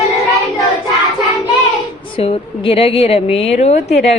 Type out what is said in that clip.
గిరగిర మీరు.